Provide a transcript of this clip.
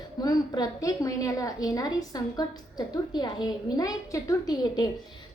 म्हणून प्रत्येक महिन्याला येणारी संकट चतुर्थी आहे, विनायक चतुर्थी येते.